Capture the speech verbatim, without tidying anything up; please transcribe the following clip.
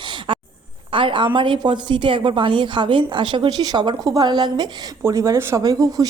আর আমার এই পদ্ধতিতে একবার বানিয়ে খাবেন, আশা করছি সবার খুব ভালো লাগবে, পরিবারের সবাই খুব খুশি।